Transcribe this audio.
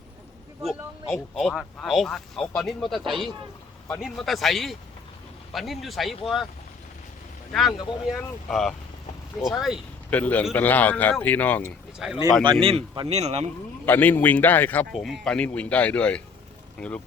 เอาปลานิ่นมาแตะใสปลานิ่นมาแตะใสปลานิ่นอยู่ใสพอจ้างกับพ่อเมียน อ่า ไม่ใช่ เป็นเรื่องเป็นเล่าวครับ พี่น้อง ไม่ใช่หรอก ปลานิ่นปลานิ่นแล้ว ปลานิ่นวิ่งได้ครับผมปลานิ่นวิ่งได้ด้วยไม่รู้